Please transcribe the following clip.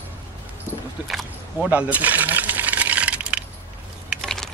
दोस्तों वो डाल देते हैं।